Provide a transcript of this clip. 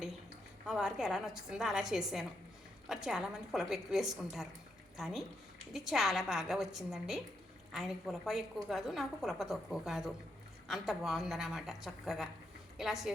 మా వారికి ఎలా నచ్చుతుందో అలా చేశాను. మరి చాలామంది పులప ఎక్కువ వేసుకుంటారు, కానీ ఇది చాలా బాగా వచ్చిందండి. ఆయనకి పులప ఎక్కువ కాదు, నాకు పులప తక్కువ కాదు, అంత బాగుందన్నమాట. చక్కగా ఇలా.